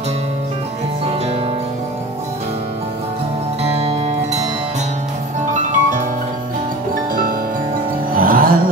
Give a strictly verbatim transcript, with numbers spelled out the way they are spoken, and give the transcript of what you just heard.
I